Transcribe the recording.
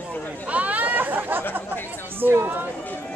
Ah!